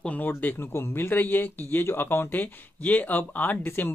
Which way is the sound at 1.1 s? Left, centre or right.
Left.